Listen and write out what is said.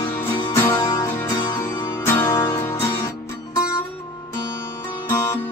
(no speech)